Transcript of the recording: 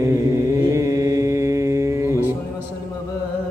اللهم صل وسلم.